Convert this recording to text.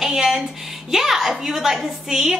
And yeah, if you would like to see